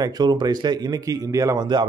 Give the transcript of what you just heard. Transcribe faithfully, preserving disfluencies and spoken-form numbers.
Showroom ப்ரைஸில் இன்னைக்கு இந்தியாவில் வந்து.